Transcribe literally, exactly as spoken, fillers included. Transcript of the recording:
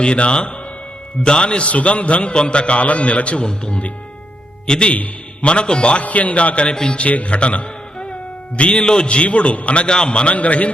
అయినా దాని సుగంధం కొంతకాలం నిలచి ఉంటుంది. ఇది మనకు బాహ్యంగా కనిపించే ఘటన. దీనిలో జీవుడు అనగా మనం గ్రహించ.